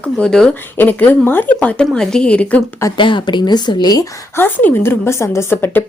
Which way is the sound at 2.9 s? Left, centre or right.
Left.